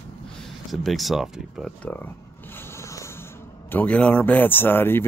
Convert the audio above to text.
He's a big softie, but don't get on our bad side.